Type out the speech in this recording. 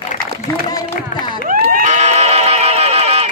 Juraj Lupták.